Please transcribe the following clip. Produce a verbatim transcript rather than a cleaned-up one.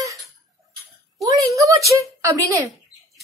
ஓலை எங்க போச்சு அப்படின்னு.